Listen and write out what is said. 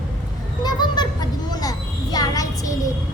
November 13 വ്യാഴാഴ്ചയിലെ.